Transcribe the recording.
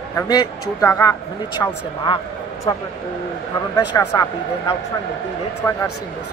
ဒါပေမဲ့ဂျိုတာကမိနစ်60မှာ Trent ဟို Gravenberch ကစပေးတယ်၊နောက် Trent ကိုပေးတယ်၊ Trent ကဆင့်